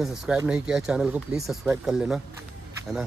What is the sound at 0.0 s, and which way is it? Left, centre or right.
Speech, centre.